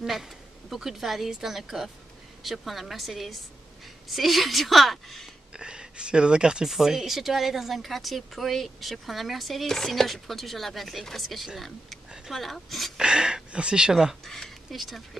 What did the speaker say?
Mettre beaucoup de valises dans le coffre, je prends la Mercedes. Si je dois, Si elle est dans un quartier pourri. Si je dois aller dans un quartier pourri, je prends la Mercedes. Sinon, je prends toujours la Bentley parce que je l'aime. Voilà. Merci Shona. Et je t'en prie.